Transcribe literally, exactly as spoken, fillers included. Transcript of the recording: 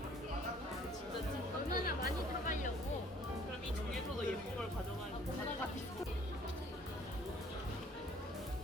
진짜 찐. 얼마나 많이 사가려고. 그럼 이 중에서도 예쁜 걸 가져가야 돼. 다 비슷.